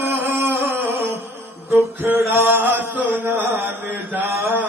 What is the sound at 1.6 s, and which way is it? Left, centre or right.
Mantra, right.